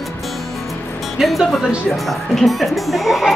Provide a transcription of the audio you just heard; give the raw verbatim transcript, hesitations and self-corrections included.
点都不争气啊！